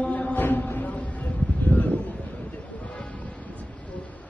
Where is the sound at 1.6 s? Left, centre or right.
Left.